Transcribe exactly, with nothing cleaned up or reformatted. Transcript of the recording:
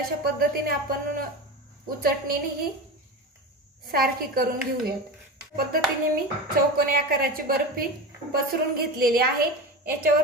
अशा पद्धतीने आपण उचटणीनेही सारखी करून घेऊयात. पद्धतीने मी चौकोनी आकाराची बर्फी पसरून घेतलेली आहे. याच्यावर.